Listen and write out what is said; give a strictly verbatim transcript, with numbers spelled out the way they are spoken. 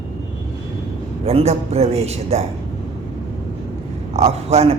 ರಂಗಪ್ರವೇಶದ ಆಹ್ವಾನ.